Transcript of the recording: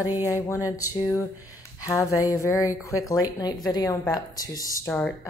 I wanted to have a very quick late night video. I'm about to start.